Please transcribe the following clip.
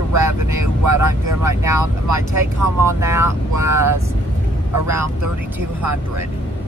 Revenue, what I'm doing right now. My take home on that was around $3,200.